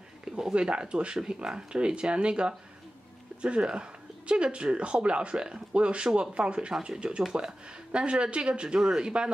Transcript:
我给大家做视频吧。这是以前那个，就是这个纸 hold 不了水，我有试过放水上去就毁了。但是这个纸就是一般的。